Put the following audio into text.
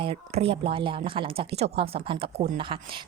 เรียบร้อยแล้วนะคะ หลังจากที่จบความสัมพันธ์กับคุณนะคะ